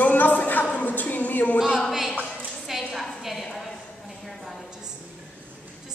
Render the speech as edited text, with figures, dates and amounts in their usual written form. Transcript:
No, nothing happened between me and Monique. Oh, babe, save that, forget it. I don't want to hear about it. Just